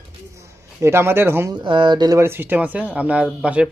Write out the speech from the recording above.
এটা আমাদের home delivery system আছে, আপনার বাসায়।